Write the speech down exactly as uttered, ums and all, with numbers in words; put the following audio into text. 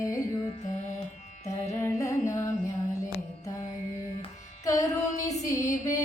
ಯುತ ತರಳನ ಮ್ಯಾಲೆ ತಾಯೇ ಕರುಣಿಸಿ.